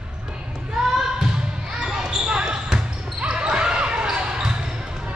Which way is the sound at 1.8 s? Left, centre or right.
Centre.